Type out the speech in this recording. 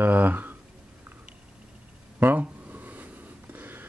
well,